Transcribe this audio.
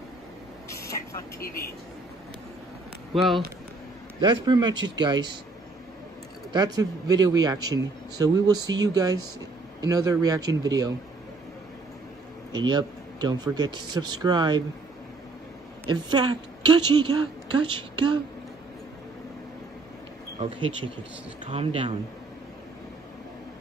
Sex on TV. Well, that's pretty much it, guys. That's a video reaction. So we will see you guys in another reaction video. And yep, don't forget to subscribe. In fact, go Chica, go Chica. Okay, Chica, just calm down.